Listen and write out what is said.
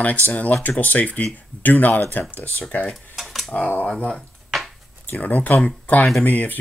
And electrical safety, do not attempt this, okay? I'm not, you know, don't come crying to me if